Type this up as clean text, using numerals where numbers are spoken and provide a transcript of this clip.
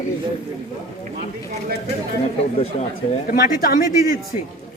কোনো একটা উদ্দেশ্য আছে। মাটি তো আমি দিয়ে দিচ্ছি।